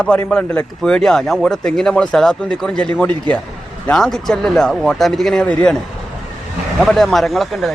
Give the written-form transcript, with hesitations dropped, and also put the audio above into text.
പറയുമ്പോഴുണ്ടല്ലോ എനിക്ക് പേടിയാ. ഞാൻ ഓരോ തെങ്ങിന്റെ മുകളിൽ സ്ഥലത്തും ദിക്കറും ചെല്ലിക്കൊണ്ടിരിക്കുക. ഞാൻ കിച്ചല്ലല്ല, ഓട്ടോമാറ്റിക്കിനെ വരികയാണ്. ഞാൻ പറ്റേ മരങ്ങളൊക്കെ ഉണ്ടല്ലോ.